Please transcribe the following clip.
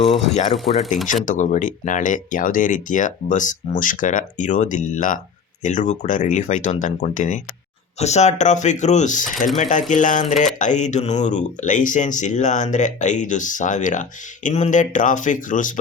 ಯಾರು ಕೂಡ ಟೆನ್ಷನ್ ತಗೋಬೇಡಿ, ನಾಳೆ ಯಾವುದೇ ರೀತಿಯ ಬಸ್ ಮುಷ್ಕರ ಇರೋದಿಲ್ಲ. ಎಲ್ರಿಗೂ ಕೂಡ ರಿಲೀಫ್ ಆಯಿತು ಅಂತ ಅಂದ್ಕೊತೀನಿ. ಹೊಸ traffic rules: helmet ಹಾಕಿಲ್ಲ ಅಂದರೆ 500, ಲೈಸೆನ್ಸ್ ಇಲ್ಲ ಅಂದರೆ 5000. ಇನ್ನು ಮುಂದೆ ಟ್ರಾಫಿಕ್ ರೂಲ್ಸ್.